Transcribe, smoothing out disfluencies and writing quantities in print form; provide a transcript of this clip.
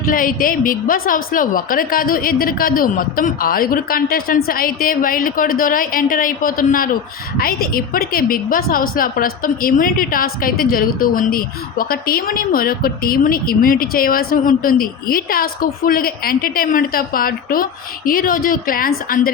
అయితే big boss హౌస్లో ఒకరు కాదు, ఇద్దరు కాదు, మొత్తం ఆరుగురు కంటెస్టెంట్స్ అయితే వైల్డ్ కార్డ్ ద్వారా ఎంటర్ అయిపోతున్నారు. అయితే ఇప్పటికే బిగ్ బాస్ హౌస్లో ప్రస్తుతం ఇమ్యూనిటీ టాస్క్ అయితే జరుగుతూ ఉంది. ఒక టీముని మరొక టీముని ఇమ్యూనిటీ చేయవలసి ఉంటుంది. ఈ టాస్క్ ఫుల్గా ఎంటర్టైన్మెంట్తో పాటు ఈరోజు క్లాన్స్ అందరి.